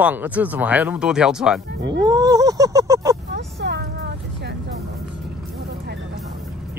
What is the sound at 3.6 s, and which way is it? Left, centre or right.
Speech, right.